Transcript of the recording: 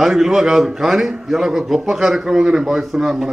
దాని విలువ కాదు, కానీ ఇలా ఒక గొప్ప కార్యక్రమంగా నేను భావిస్తున్నాను. మన.